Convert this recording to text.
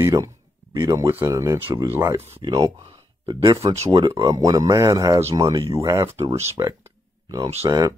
Beat him within an inch of his life, you know. The difference with when a man has money, you have to respect it. You know what I'm saying?